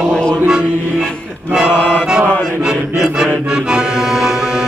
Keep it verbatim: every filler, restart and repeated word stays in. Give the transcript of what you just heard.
Natale nebbie fredde.